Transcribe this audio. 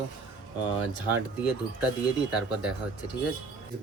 ঝাঁট দিয়ে ধূপটা দিয়ে দিই, তারপর দেখা হচ্ছে, ঠিক আছে?